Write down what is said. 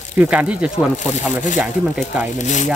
คือการที่จะชวนคนทำอะไรสักอย่างที่มันไกลๆมันเรื่องยาก